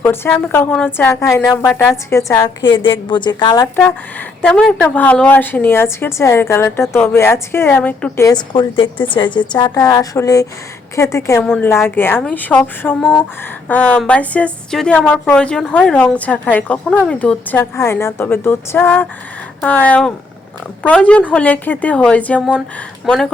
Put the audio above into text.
করছে। আমি কখনো চা খাই না, বাট আজকে চা খেয়ে দেখবো যে কালারটা তেমন একটা ভালো আসেনি আজকের চায়ের কালারটা। তবে আজকে আমি একটু টেস্ট করে দেখতে চাই যে চাটা আসলে খেতে কেমন লাগে। আমি সব সময় বাইসেস যদি আমার প্রয়োজন হয় রং চা খাই, কখনো আমি দুধ চা খাই না। তবে দুধ চা প্রয়োজন হলে খেতে হয়, যেমন মনে।